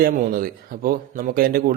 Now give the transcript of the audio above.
ചെയ്യാൻ പോകുന്നത്. അപ്പോൾ നമുക്ക് അതിന്റെ കൂടുതൽ